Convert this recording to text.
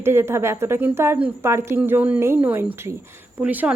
যেতে হবে, এতটা কিন্তু আর পার্কিং জোন নেই, নো এন্ট্রি। পুলিশে।